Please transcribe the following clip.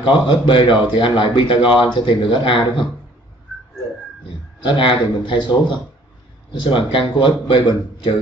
Có SB rồi thì anh lại Pythagore anh sẽ tìm được SA đúng không? SA thì mình thay số thôi. Nó sẽ bằng căn của SB bình trừ.